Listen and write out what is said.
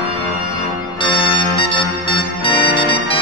(no speech)